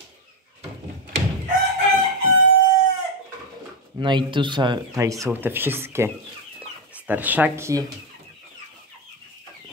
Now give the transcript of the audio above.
No i tutaj są te wszystkie starszaki.